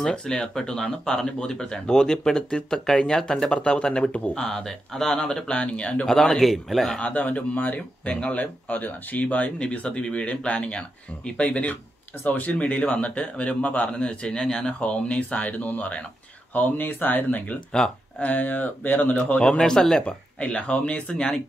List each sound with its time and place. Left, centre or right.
0.0 s speech: centre
4.4 s speech: centre
6.0 s a man's voice: centre
7.1 s speech: left
19.6 s speech: centre